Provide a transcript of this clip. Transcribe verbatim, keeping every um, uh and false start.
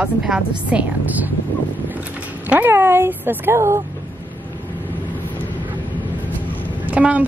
Thousand pounds of sand. Come on, guys, let's go. Come out and